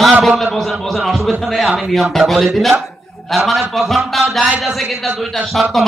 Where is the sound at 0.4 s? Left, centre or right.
Centre.